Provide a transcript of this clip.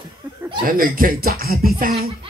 That nigga can't talk. I be fine.